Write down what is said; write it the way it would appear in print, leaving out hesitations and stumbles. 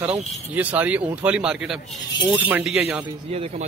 रहा हूँ ये सारी ऊँट वाली मार्केट है, ऊँट मंडी है यहाँ पे। ये देखें।